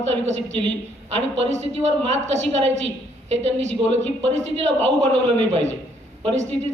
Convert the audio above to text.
विकसित केली आणि परिस्थितीवर मात कशी करायची हे त्यांनी शिकवलं की परिस्थितीला बाऊ बनवलं नाही पाहिजे. परिस्थिती.